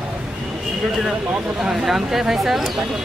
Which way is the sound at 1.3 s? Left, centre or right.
Centre.